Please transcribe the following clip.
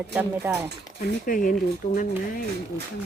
จำไม่ได้ อันนี้ก็เห็นอยู่ตรงนั้นไงอยู่ข้าง